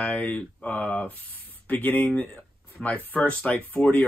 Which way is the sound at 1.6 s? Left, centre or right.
Left.